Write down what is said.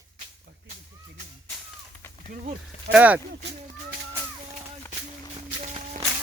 Bak dedim ses geliyor mu? Şunu vur. Evet.